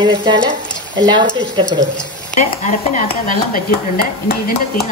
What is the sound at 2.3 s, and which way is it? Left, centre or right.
Speech, left.